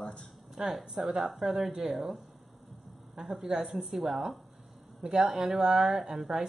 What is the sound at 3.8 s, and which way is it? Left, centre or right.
Speech, centre.